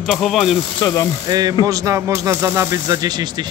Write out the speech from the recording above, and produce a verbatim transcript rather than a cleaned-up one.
Dachowaniem sprzedam. Y, można, można zanabyć za dziesięć tysięcy.